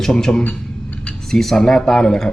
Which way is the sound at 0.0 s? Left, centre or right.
Centre.